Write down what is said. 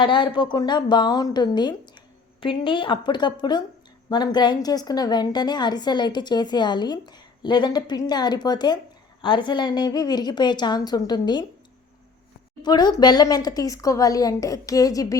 తడారిపోకుండా బాగుంటుంది. పిండి అప్పటికప్పుడు మనం గ్రైండ్ చేసుకున్న వెంటనే అరిసెలు అయితే చేసేయాలి. లేదంటే పిండి ఆరిపోతే అరిసెలు అనేవి విరిగిపోయే ఛాన్స్ ఉంటుంది. ఇప్పుడు బెల్లం ఎంత తీసుకోవాలి అంటే కేజీ.